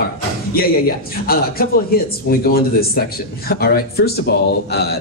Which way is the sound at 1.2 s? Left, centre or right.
Left.